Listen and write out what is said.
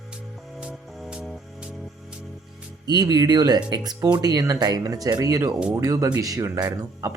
ഈ വീഡിയോയിൽ എക്സ്പോർട്ട് ചെയ്യുന്ന ടൈമിന് ചെറിയൊരു audio bug issue ഉണ്ടായിരുന്നു. അപ്പോൾ